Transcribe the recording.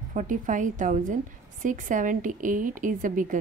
45,678 is the bigger.